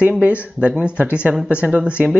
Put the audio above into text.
Same base, that means 37% of the same base.